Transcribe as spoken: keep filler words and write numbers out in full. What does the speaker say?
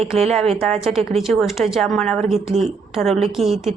ऐकलेल्या वेताळाच्या टेकडीची गोष्ट जाम मनावर घेतली. ठरवले की.